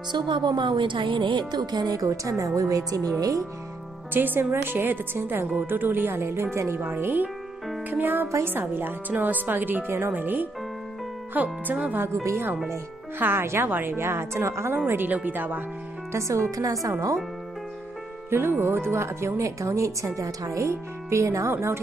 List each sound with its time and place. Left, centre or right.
0.1 s a woman's voice: right
1.3 s music: right
2.0 s speech: right
4.1 s speech: right
12.0 s speech: right
13.2 s speech: right
14.9 s speech: right
16.1 s speech: right
18.3 s speech: right